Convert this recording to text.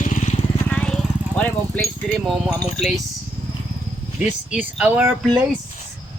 Hi. Wala mong place diri mo among place. This is our place.